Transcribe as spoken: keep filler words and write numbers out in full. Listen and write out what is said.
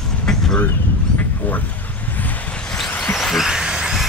Third, fourth, fifth.